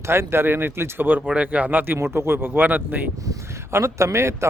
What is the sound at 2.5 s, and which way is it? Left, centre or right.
Speech, right.